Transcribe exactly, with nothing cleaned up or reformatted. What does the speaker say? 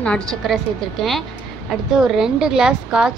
நாட்டு சர்க்கரை சேர்த்துருக்கேன். அடுத்து ஒரு ரெண்டு கிளாஸ் காய்ச்சி.